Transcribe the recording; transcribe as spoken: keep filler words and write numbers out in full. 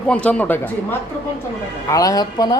পঞ্চান্ন টাকা। জি, মাত্র পঞ্চান্ন টাকা। আড়াই হাত পানা।